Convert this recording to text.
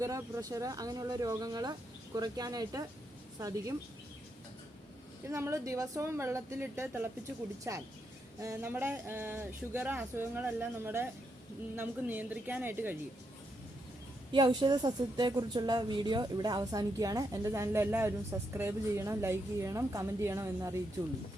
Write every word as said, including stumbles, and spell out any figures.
Pressure അങ്ങനെയുള്ള രോഗങ്ങൾ കുറയ്ക്കാനായിട്ട് സാധിക്കും. ഇത് നമ്മൾ ദിവസവും വെള്ളത്തിലിട്ട് തിളപ്പിച്ച് കുടിച്ചാൽ നമ്മുടെ ഷുഗർ അസുഖങ്ങളെല്ലാം നമ്മുടെ നമുക്ക് നിയന്ത്രിക്കാനായിട്ട് കഴിയും. ഈ ഔഷധ സസ്യത്തെക്കുറിച്ചുള്ള വീഡിയോ ഇവിടെ അവസാനിക്കുകയാണ്. എൻ്റെ ചാനൽ എല്ലാവരും സബ്സ്ക്രൈബ് ചെയ്യണം, ലൈക്ക് ചെയ്യണം, കമൻറ്റ് ചെയ്യണം എന്ന് അറിയിച്ചുള്ളൂ.